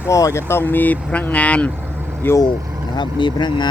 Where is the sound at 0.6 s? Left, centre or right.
Left.